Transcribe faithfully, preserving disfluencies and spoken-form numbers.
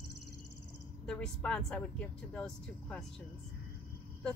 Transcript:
The response I would give to those two questions. The